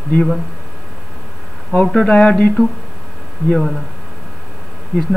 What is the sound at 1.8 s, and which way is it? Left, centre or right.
Speech, centre.